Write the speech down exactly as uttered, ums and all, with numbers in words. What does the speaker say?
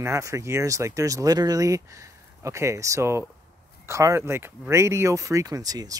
Not for years. Like, there's literally, okay, so car, like radio frequencies.